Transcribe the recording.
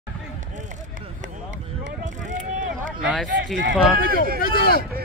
Nice keeper.